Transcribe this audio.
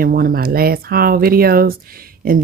In one of my last haul videos. And